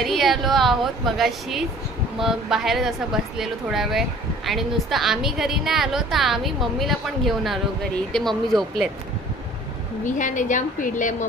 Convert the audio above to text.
घरी आलो आहोत मगाशी, मग बाहेरच असं बसलेलो थोडा वेळ. आणि नुसतं आम्ही घरी नाही आलो, तर आम्ही मम्मीला पण घेऊन आलो घरी. इथे मम्मी झोपलेत. विहाने जाम पिडले.